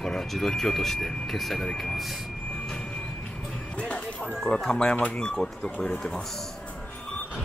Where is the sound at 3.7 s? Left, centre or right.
Left.